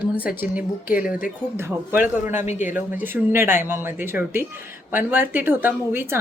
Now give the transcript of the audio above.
म्हणून सचिनने बुक केले होते. खूप धावपळ करून आम्ही गेलो, म्हणजे शून्य टायमामध्ये शेवटी, पण वर्थ it होता मूवी.